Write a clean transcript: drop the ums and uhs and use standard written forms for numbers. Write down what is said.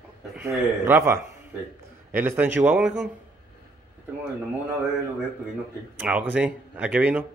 Rafa. Sí. ¿Él está en Chihuahua, mijo? Tengo nomás una vez lo veo que vino aquí. Ah, ¿que sí? ¿A qué vino?